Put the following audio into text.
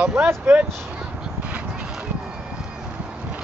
Last pitch.